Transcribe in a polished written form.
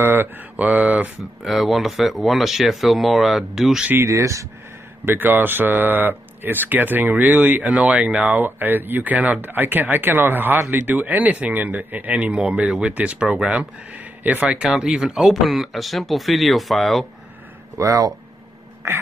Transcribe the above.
Wondershare Filmora do see this, because it's getting really annoying now. I cannot hardly do anything anymore with this program. If I can't even open a simple video file, well,